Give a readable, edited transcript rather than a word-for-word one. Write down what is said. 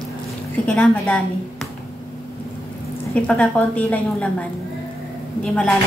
Kasi kailangan madami. Kasi pagka konti lang yung laman, hindi malala.